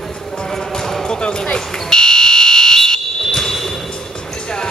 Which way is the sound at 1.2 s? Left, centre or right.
Left.